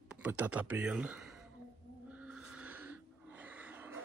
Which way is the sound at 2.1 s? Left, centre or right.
Centre.